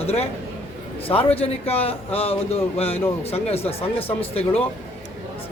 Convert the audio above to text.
ಆದರೆ ಸಾರ್ವಜನಿಕ ಒಂದು ಏನು ಸಂಘ ಸಂಸ್ಥೆಗಳು.